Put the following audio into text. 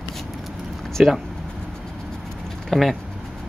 Sit down. Come here.